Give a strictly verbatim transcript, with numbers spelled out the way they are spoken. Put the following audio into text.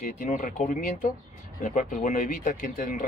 Que tiene un recubrimiento en el cual, pues bueno, evita que entren.